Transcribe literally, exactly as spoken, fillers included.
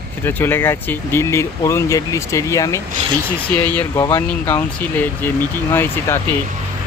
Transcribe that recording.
সেটা চলে গেছে দিল্লির অরুণ জেটলি স্টেডিয়ামে। বিসিসিআই এর গভর্নিং কাউন্সিলের যে মিটিং হয়েছে, তাতে।